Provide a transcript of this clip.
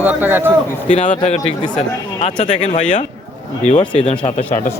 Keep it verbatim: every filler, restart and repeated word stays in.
তিন হাজার টাকা ঠিক দিচ্ছেন। আচ্ছা দেখেন ভাইয়া, ভিউয়ার্স, এই ধরনের সাতাশ আঠাশ।